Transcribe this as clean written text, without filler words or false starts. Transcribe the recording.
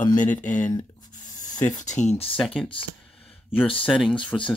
A minute and 15 seconds. Your settings for, since